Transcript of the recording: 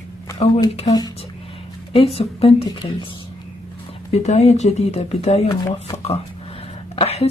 أول كارت Ace of Pentacles، بداية جديدة، بداية موفقة. أحس.